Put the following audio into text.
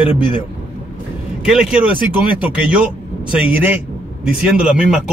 El video. ¿Qué les quiero decir con esto? Que yo seguiré diciendo las mismas cosas.